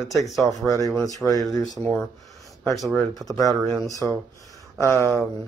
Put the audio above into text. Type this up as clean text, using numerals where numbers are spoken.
It takes off ready when it's ready to do some more. I'm actually ready to put the battery in. So.